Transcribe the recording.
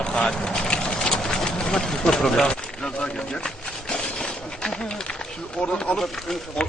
Biraz daha gel gel. Şimdi oradan alıp.